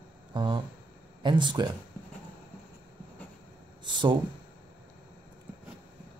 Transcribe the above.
N square. So